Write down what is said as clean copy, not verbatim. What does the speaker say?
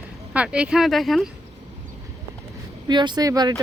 আর এখানে দেখেন ভিউয়ার্স, এই বাড়িটা।